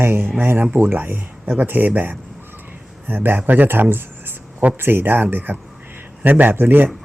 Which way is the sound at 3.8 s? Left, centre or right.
Right.